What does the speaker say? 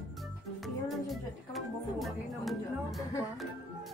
Iyon lang siya dyan. Ikaw magbunggo. Lagi na mugnaw ko ba?